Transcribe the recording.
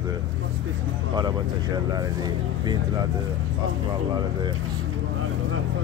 Araba təkərləridir, ventiladır, asfaltlarıdır.